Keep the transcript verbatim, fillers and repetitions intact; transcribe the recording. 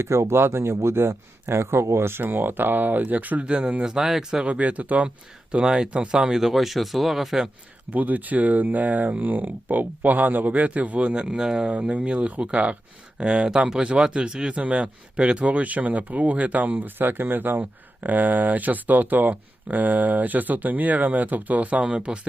Обладнання буде е, хорошим. От. А якщо людина не знає, як це робити, то, то навіть там самі дорожчі осцилографи будуть е, не, ну, погано робити в не, не, невмілих руках. Е, Там працювати з різними перетворюючими напруги, там всякими там е, частото, е, частотомірами, тобто саме простими.